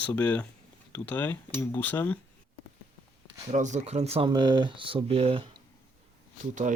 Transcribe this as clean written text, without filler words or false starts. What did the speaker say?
Sobie tutaj imbusem. Teraz dokręcamy sobie tutaj.